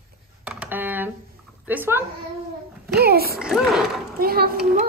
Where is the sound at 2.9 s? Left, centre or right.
Right.